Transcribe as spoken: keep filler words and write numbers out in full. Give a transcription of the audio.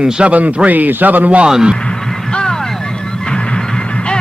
Seven three seven one.